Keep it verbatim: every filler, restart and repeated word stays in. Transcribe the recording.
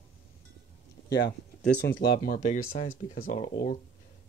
Yeah, this one's a lot more bigger size because all the orc.